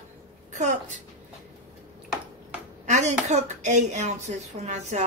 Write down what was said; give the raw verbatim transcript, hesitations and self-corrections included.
Cooked. I didn't cook eight ounces for myself.